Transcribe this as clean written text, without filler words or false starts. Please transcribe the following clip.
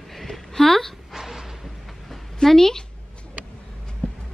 Ha? Nani?